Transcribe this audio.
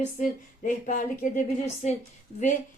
Rehberlik edebilirsin ve